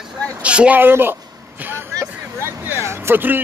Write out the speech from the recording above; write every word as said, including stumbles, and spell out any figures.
Swat him up. Arrest him right there. For three.